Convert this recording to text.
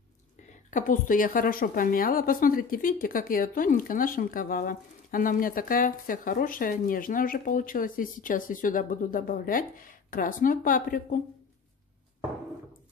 Капусту я хорошо помяла. Посмотрите, видите, как я ее тоненько нашинковала. Она у меня такая вся хорошая, нежная уже получилась. И сейчас я сюда буду добавлять красную паприку.